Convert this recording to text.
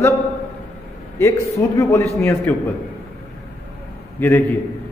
मतलब एक सूत भी पॉलिश नहीं है इसके ऊपर। ये देखिए।